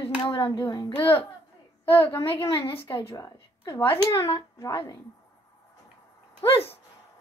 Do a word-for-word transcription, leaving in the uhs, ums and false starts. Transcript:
Know what I'm doing. Look, look, I'm making my this guy drive. Because why is he not driving? What?